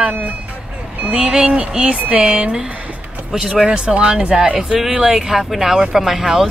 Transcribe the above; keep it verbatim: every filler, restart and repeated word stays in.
I'm leaving Easton, which is where her salon is at. It's literally like half an hour from my house.